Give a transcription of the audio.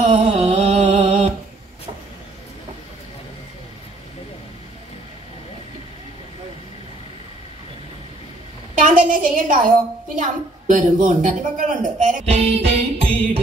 ഞാൻ തന്നെ ചെയ്യണ്ടായോ? പിന്നെ വരുമ്പോ ഉണ്ട്. മക്കളുണ്ട്.